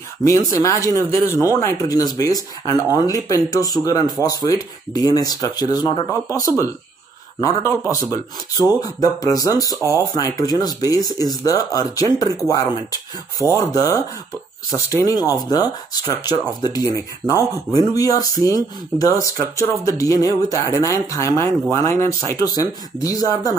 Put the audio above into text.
Means imagine if there is no nitrogenous base and only pentose sugar and phosphate, DNA structure is not at all possible. Not at all possible. So the presence of nitrogenous base is the urgent requirement for the sustaining of the structure of the DNA. Now, when we are seeing the structure of the DNA with adenine, thymine, guanine and cytosine, these are the